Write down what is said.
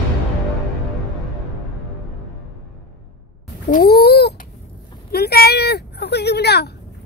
오! 문자를 하고 있습니다.